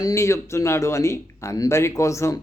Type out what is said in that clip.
అన్నీ చెప్తున్నాడు అని అందరి కోసం.